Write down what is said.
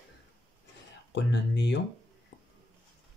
قلنا ال néon.